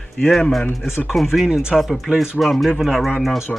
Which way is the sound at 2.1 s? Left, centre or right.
Centre.